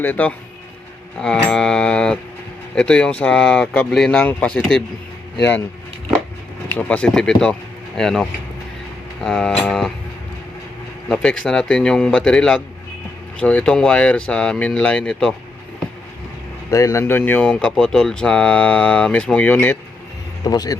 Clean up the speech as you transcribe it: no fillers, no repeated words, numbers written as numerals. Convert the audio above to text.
Ito. At ito yung sa kable ng positive. Ayan. So positive ito. Ayan o. Na-fix na natin yung battery lug. So itong wire sa main line ito. Dahil nandun yung kaputol sa mismong unit. Tapos ito.